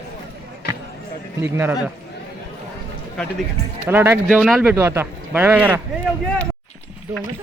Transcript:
निघणार आता. चला, डायरेक्ट जेवणाला भेटू आता. बाय बाय करा.